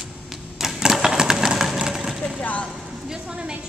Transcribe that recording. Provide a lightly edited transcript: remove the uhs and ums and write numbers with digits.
Good job. You just want to make